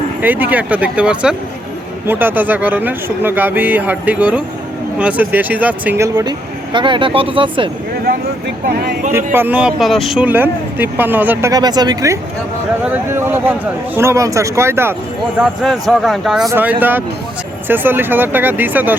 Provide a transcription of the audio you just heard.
এইদিকে একটা দেখতে পাচ্ছেন মোটা তাজাকরণের শুকনো গাভী হাড্ডি গরু, মনে হচ্ছে দেশি জাত, সিঙ্গেল বডি। কাকা এটা কত চাচ্ছেন? 53। আপনারা শুনলেন, 53,000 টাকা। বেচা বিক্রি 49। কয় দাঁত? ও যাচ্ছে 6 দাঁত, 46,000 টাকা দিয়েছে।